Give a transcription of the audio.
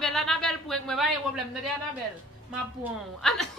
Anabelle prank mwen, pa gen pwoblèm tande Anabelle. M ap pran w.